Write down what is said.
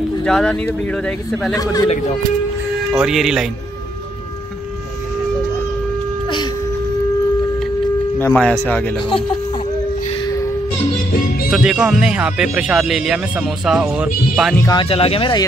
ज़्यादा नहीं तो भीड़ हो जाएगी, इससे पहले खुद ही लग जाओ। और ये रही लाइन, मैं माया से आगे लगा हूँ। तो देखो हमने यहाँ पे प्रसाद ले लिया, मैं समोसा और पानी कहाँ चला गया मेरा, ये।